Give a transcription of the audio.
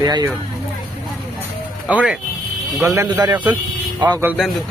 Ayo. Ore, golden duta দিয়কচোন। অ, golden দুটা।